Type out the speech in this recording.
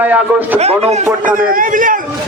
August গণ অভ্যুত্থানের।